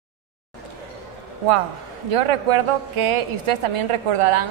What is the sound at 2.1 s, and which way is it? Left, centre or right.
A woman's voice, right.